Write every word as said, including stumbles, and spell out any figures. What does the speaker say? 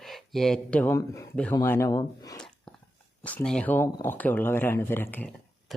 ഏറ്റവും ബഹുമാനവും സ്നേഹവും ഒക്കെ ഉള്ളവരാണ് ഇവരൊക്കെ.